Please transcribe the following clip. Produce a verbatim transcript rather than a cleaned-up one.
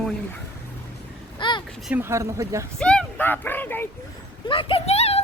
Так що всім гарного дня. Всім добрий день! Наконец!